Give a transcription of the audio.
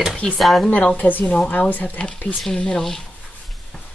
Get a piece out of the middle because, you know, I always have to have a piece from the middle.